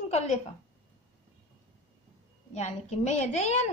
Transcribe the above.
مكلفة، يعني الكمية دي.